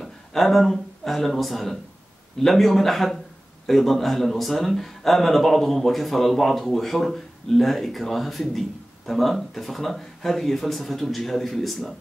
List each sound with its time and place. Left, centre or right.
0.0 s a man's voice: centre